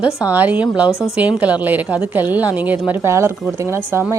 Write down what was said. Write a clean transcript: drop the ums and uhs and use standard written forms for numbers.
சாரியும் ப்ளவுஸும் சேம் கலரில் இருக்குது. அதுக்கெல்லாம் நீங்கள் இது மாதிரி பேலருக்கு கொடுத்தீங்கன்னா செம்ம.